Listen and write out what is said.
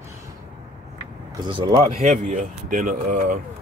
Because it's a lot heavier than a